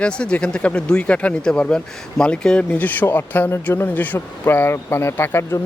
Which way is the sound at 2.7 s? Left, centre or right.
Left.